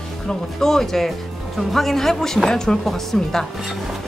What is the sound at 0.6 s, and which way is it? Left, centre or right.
Speech, centre.